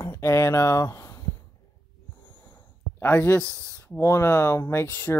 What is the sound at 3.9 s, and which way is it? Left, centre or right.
Speech, left.